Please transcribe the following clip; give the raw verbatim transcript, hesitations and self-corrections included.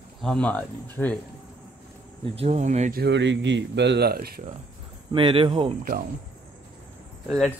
हमारी ट्रेन जो हमें छोड़ेगी बल्लारशाह, मेरे home town. Let's.